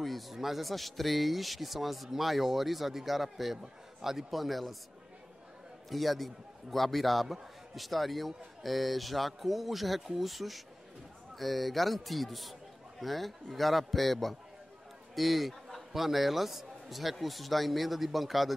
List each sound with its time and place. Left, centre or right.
0.0 s speech: centre
5.9 s speech: centre